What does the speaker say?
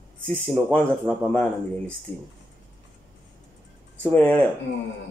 Sisi ndo kwanza tunapambana na milioni 60. Sio, umeelewa?